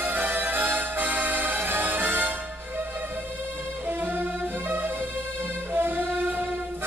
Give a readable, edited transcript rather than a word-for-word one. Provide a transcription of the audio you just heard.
(no speech)